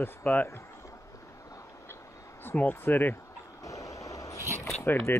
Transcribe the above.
This spot. Smolt City. Look at dude.